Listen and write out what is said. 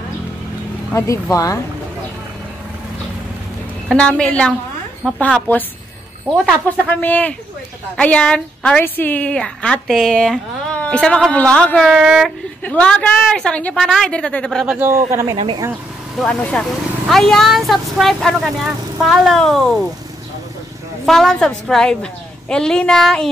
O, di ba? Kanami lang. Mapahapos. Oo, tapos na kami. Ayan, ari si ate. Isa mga vlogger. Vlogger! Sa inyo pa na. Diri, diri, diri, diri, kanami, nami, ang, do ano siya. Ayan, subscribe, ano kanya? Follow. Follow and subscribe. Elena.